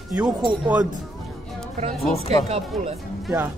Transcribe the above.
Juhu od Francuske kapule. Ja.